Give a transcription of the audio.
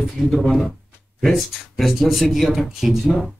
Feel करवाना। Rest wrestler से किया था, खींचना।